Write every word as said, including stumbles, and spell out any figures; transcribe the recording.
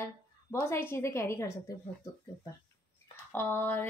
बहुत सारी चीज़ें कैरी कर सकते हो बहुत के ऊपर। और।